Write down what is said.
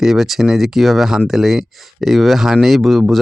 দেখতেই পাচ্ছেন এই যে কীভাবে হানতে লাগে, এইভাবে হানেই বোঝা।